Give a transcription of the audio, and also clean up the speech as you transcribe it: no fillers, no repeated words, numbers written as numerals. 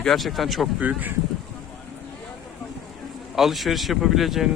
Gerçekten çok büyük. Alışveriş yapabileceğiniz